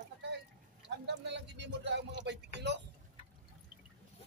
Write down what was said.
Sakay, handam na lang gini mo ang mga 20 kilos.